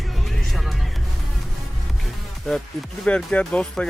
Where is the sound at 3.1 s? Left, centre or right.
Centre.